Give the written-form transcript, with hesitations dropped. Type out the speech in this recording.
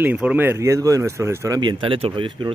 El informe de riesgo de nuestro gestor ambiental, Héctor Fabio Espino.